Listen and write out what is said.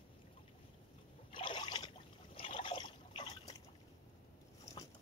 (no speech)